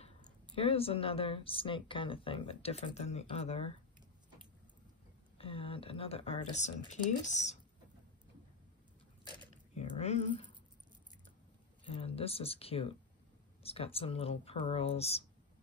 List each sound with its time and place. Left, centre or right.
0.6 s speech: left
5.4 s speech: left
9.3 s a sound: centre
11.8 s speech: left